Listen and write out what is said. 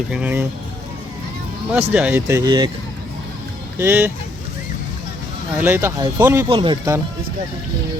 फिरणी मस्त आहे इथे ही एक. हे आयला इथं आयफोन बिफोन भेटतात.